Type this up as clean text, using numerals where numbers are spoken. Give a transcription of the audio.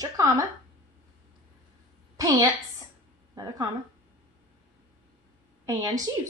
Your comma. Pants, another comma, and shoes.